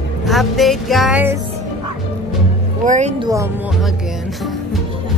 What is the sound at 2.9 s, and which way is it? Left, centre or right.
Speech, right.